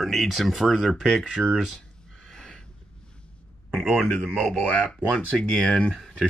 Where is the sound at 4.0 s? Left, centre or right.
Centre.